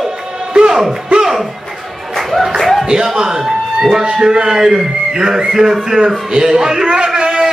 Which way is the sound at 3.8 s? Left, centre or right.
Right.